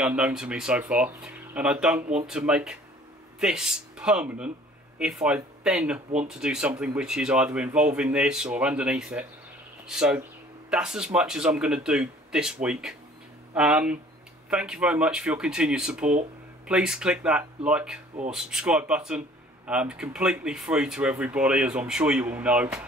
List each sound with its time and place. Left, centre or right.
0.0 s speech: centre